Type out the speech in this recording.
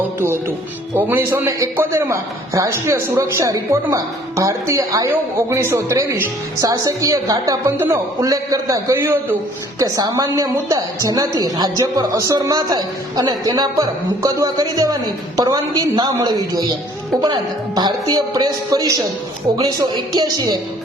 આવતું હતું. 1971માં રાષ્ટ્રીય સુરક્ષા રિપોર્ટમાં ભારતીય આયોગ 1923 શાસકીય ઘાટા પંથનો ઉલ્લેખ કરતા કહ્યું હતું કે સામાન્ય મુદ્દા જેનાથી રાજ્ય પર અસર ના થાય અને તેના પર મુકદમા કરી દેવાની પરવાનગી ના મળવી જોઈએ. ઉપરાંત ભારતીય પ્રેસ પરિષદ 1981એ.